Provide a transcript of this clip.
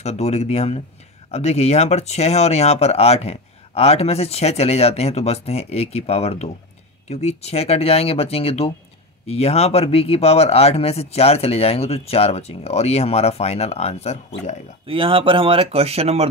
का 2 लिख दिया हमने। अब देखिए यहाँ पर 6 है और यहाँ पर 8 हैं, 8 में से 6 चले जाते हैं तो बचते हैं a की पावर 2, क्योंकि 6 कट जाएंगे बचेंगे 2। यहाँ पर b की पावर 8 में से 4 चले जाएंगे तो 4 बचेंगे और ये हमारा फाइनल आंसर हो जाएगा। तो यहाँ पर हमारा क्वेश्चन नंबर